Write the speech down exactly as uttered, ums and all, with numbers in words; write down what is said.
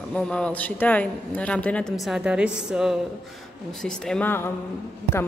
მომავალში და აი რამდენად მზად არის სისტემა ამ.